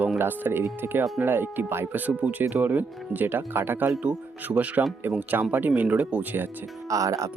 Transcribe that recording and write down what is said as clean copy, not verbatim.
এবং রাস্তার এদিক থেকে আপনারা একটি বাইপাসেও পৌঁছে যেতে পারবেন, যেটা কাটাখাল টু সুভাষগ্রাম এবং চাম্পাহাটি মেন রোডে পৌঁছে যাচ্ছে। আর।